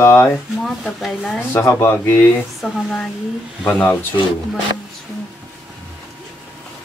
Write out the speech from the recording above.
म तपाईलाई सहभागी बनाउँछु।